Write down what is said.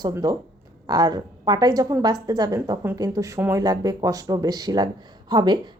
পছন্দ। আর পাটায় যখন বাছতে যাবেন তখন কিন্তু সময় লাগবে, কষ্ট বেশি হবে।